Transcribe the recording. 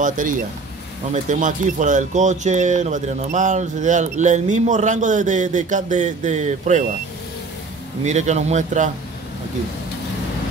Batería. Nos metemos aquí fuera del coche, una batería normal, el mismo rango de prueba. Mire que nos muestra aquí.